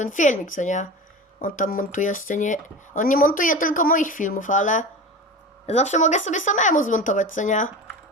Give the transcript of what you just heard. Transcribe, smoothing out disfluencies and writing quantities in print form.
Ten filmik, co nie? On tam montuje jeszcze nie. On nie montuje tylko moich filmów, ale zawsze mogę sobie samemu zmontować, co nie?